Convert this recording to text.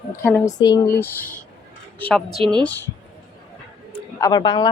এখানে হচ্ছে ইংলিশ সব জিনিস, আবার বাংলা।